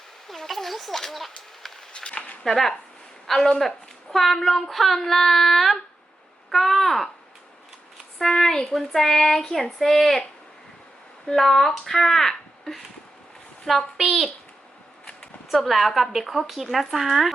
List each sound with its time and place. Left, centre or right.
0.3 s a sound: centre
1.9 s a sound: left
2.4 s a woman's voice: centre
8.2 s speech: centre
11.3 s speech: centre
13.7 s speech: centre
15.6 s speech: centre